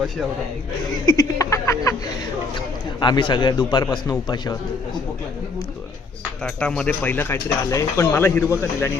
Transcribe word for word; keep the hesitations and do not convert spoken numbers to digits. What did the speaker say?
आम्ही सगळ्या दुपारपासून उपाशी आहोत. ताटामध्ये पहिलं काहीतरी आलंय, पण मला हिरवं का दिलं आणि?